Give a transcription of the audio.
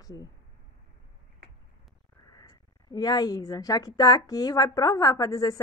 Aqui. E aí, Isa, já que tá aqui, vai provar pra dizer se